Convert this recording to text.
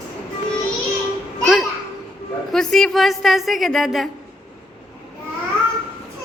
ખુશી ફર્સ્ટ થશે કે દાદા?